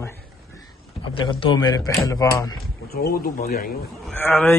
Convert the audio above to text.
अब देखो दो मेरे पहलवान। वो तो भाग आएंगे। अरे।